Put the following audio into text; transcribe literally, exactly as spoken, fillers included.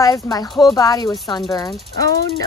My whole body was sunburned. Oh no.